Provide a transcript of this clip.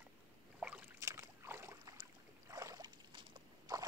(no speech)